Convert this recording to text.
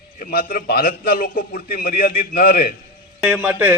એ માત્ર ભારતના લોકો પૂરતી મર્યાદિત ન રહે એ માટે.